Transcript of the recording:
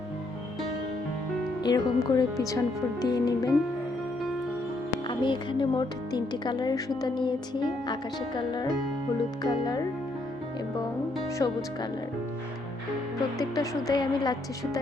এরকম করে পিছন ফুট দিয়ে নেবেন। আমি এখানে মোট তিনটি কালারের সুতা নিয়েছি, আকাশি কালার, হলুদ কালার এবং সবুজ কালার। প্রত্যেকটা সুতাই আমি লাচ্ছি সুতা।